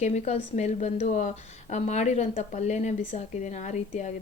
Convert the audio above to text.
Chemical smell ಬಂದು ಮಾಡಿರೋಂಥ ಪಲ್ಯನೇ ಬಿಸಾಕಿದ್ದೀನಿ, ಆ ರೀತಿಯಾಗಿದೆ.